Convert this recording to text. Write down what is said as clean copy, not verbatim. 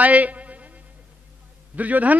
आए दुर्योधन।